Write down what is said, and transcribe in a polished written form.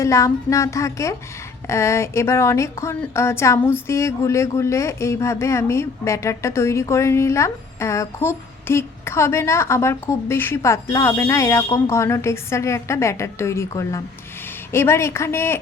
Lump না থাকে। এবার অনেকক্ষণ চামচ দিয়ে গুলে গুলে এইভাবে আমি ব্যাটারটা তৈরি করে নিলাম। খুব ঠিক হবে না, আবার খুব বেশি পাতলা হবে না, এরকম ঘন টেক্সচারের একটা ব্যাটার তৈরি করলাম। এবার এখানে